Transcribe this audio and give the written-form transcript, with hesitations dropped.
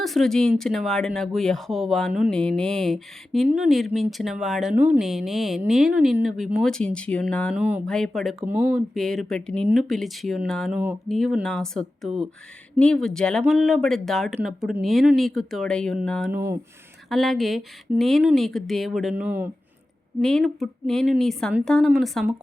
సృజించిన వాడనగు యెహోవాను నేనే, నిన్ను నిర్మించిన వాడను నేనే, నేను నిన్ను విమోచించి ఉన్నాను, భయపడకుము, పేరు పెట్టి నిన్ను పిలిచి ఉన్నాను, నీవు నా సొత్తు. నీవు జలముల్లో బడి దాటునప్పుడు నేను నీకు తోడై ఉన్నాను. అలాగే నేను నీకు దేవుడును, నేను నీ సంతానమును.